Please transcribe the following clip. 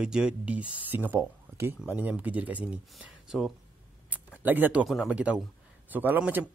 Di Singapore. Okay, maknanya yang bekerja dekat sini. So lagi satu aku nak bagi tahu. So kalau macam